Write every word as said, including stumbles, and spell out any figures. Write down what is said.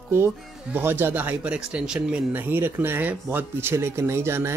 को बहुत ज़्यादा हाइपर एक्सटेंशन में नहीं रखना है, बहुत पीछे लेके नहीं जाना है।